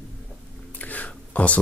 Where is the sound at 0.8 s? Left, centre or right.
Left.